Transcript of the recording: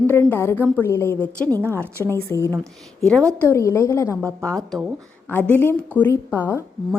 ரெண்டு அருகம்புல் இலையை வச்சு நீங்கள் அர்ச்சனை செய்யணும். 21 இலைகளை நம்ம பார்த்தோம். அதிலையும் குறிப்பாக